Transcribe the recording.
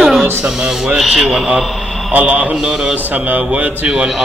السماوات والأرض، الله نور السماوات والأرض.